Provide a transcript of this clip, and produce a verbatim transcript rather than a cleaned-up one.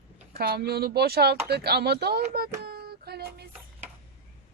Kamyonu boşalttık ama dolmadı kalemiz.